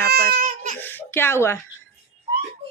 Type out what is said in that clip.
पर क्या हुआ?